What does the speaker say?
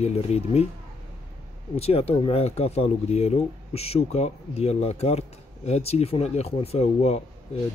ديال الريدمي، وتيعطيو معاه كاتالوج ديالو والشوكه ديال la carte. هاد التليفون الاخوان فهو.